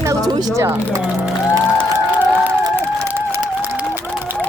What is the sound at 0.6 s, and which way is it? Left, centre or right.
Speech, right.